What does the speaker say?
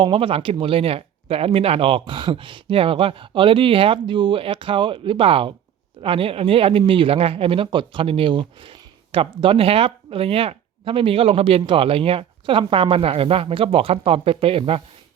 งว่าภาษาอังกฤษหมดเลยเนี่ย แต่แอดมินอ่านออก เนี่ยบอกว่า already have your account หรือเปล่า อันนี้แอดมินมีอยู่แล้วไงแอดมินต้องกด continue กับ don't have อะไรเงี้ย ถ้าไม่มีก็ลงทะเบียนก่อนอะไรเงี้ย ก็ทำตามมันอ่ะเห็นปะมันก็บอกขั้นตอนเป๊ะๆเห็นปะ